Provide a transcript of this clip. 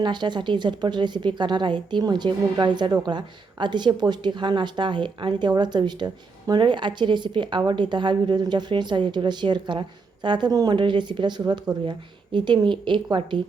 नाश्त्यासाठी झटपट रेसिपी करणार आहे, ती म्हणजे मूगडाळीचा ढोकळा. अतिशय पौष्टिक हा नाश्ता आहे आणि तेवढाच चविष्ट. मंडळी, आजची रेसिपी आवडली तर हा व्हिडिओ तुमच्या फ्रेंड्स रिलेटिव्हला शेअर करा. चला तर मग मंडळी, रेसिपीला सुरुवात करूया. इथे मी एक वाटी.